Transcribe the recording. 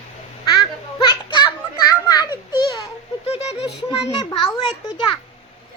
फटका का मारतीये? तुझ्या दुश्मन आहे, भाऊ आहे तुझ्या.